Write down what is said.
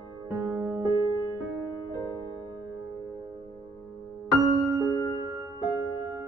(no speech)